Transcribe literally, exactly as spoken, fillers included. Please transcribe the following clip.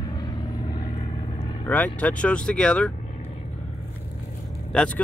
All right, touch those together. That's